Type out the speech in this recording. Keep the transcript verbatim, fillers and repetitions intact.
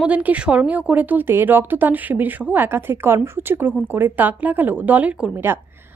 জন্মদিনকে স্মরণীয় করে তুলতে রক্তদান শিবির সহ একাধিক কর্মসূচি গ্রহণ করে তাক লাগালো দলের কর্মীরা।